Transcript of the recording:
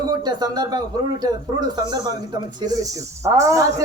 పుట్టే సందర్భంగా పురుడు సందర్భంగా ఇంత మంచి చీర పెట్టారు.